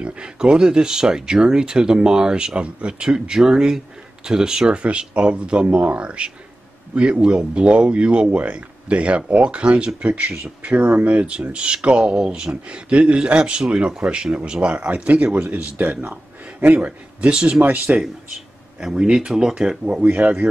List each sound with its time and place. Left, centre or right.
0.0 s speech: right
15.2 s speech: centre
15.5 s a man's voice: right
18.8 s speech: centre
20.2 s speech: right